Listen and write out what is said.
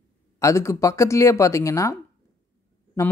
அதுக்கு பக்கத்துலேயே பார்த்தீங்கன்னா நம்ம.